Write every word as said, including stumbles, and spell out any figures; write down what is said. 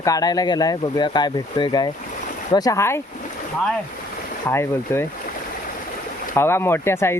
काढायला गेलाय, बघूया काय भेटतोय काय. रोशा, हाय. हाय. हाय बोलतोय. हवा मोठ्या साईज.